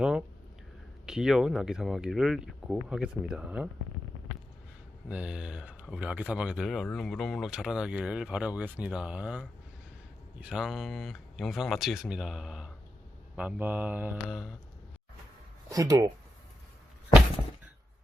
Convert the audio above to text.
귀여운 아기 사마귀를 입고 하겠습니다. 네, 우리 아기 사마귀들 얼른 무럭무럭 자라나길 바라보겠습니다. 이상 영상 마치겠습니다. 만바. 구독.